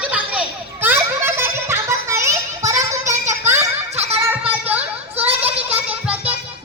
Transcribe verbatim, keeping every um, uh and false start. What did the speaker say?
भांगरे काळ कुणासाठी थांबत नाही, परंतु त्यांचे काम छाताडावर पाय देऊन स्वराज्याचे ज्याचे प्रत्येक.